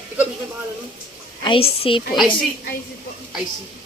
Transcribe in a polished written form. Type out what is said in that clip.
Ikaw mismo yung pangalan mo? I see po yan. IC. IC po. IC.